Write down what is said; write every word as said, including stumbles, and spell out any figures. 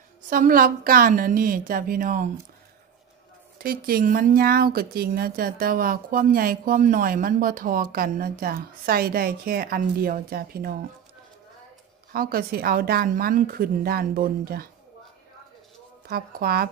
สำหรับก้านอันนี้จ้ะพี่น้อง ที่จริงมันยาวก็จริงนะจ๊ะ แต่ว่าความใหญ่ความน้อยมันบ่เท่ากันนะจ๊ะ ใส่ได้แค่อันเดียวจ้ะพี่น้อง เฮาก็สิเอาด้านมันขึ้นด้านบนจ้ะ พับขวา